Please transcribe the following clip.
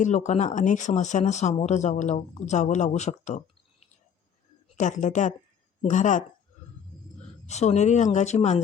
लोकांना अनेक समस्यांना सामोरं जावं लागू शकतं. त्यातल्या त्यात घरात सोनेरी रंगाची मांजर.